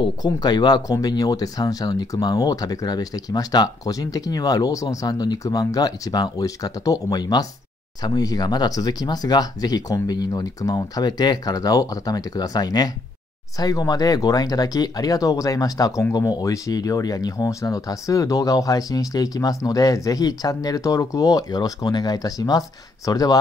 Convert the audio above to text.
今回はコンビニ大手3社の肉まんを食べ比べしてきました。個人的にはローソンさんの肉まんが一番美味しかったと思います。寒い日がまだ続きますが、ぜひコンビニの肉まんを食べて体を温めてくださいね。最後までご覧いただきありがとうございました。今後も美味しい料理や日本酒など多数動画を配信していきますので、ぜひチャンネル登録をよろしくお願いいたします。それでは。